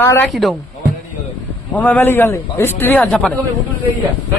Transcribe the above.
રાખી દઉં. મમ્મી મળી ગયેલી સ્ત્રી જાપાને.